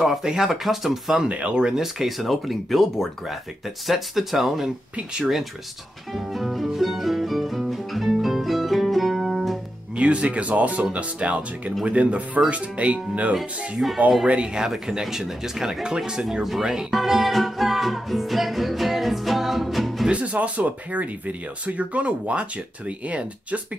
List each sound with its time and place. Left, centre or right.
0.2 s speech: centre
1.3 s speech: right
1.8 s speech: centre
6.1 s music: centre
9.9 s speech: right
13.8 s speech: right
14.2 s speech: right
14.5 s speech: centre
16.9 s music: centre
20.1 s speech: right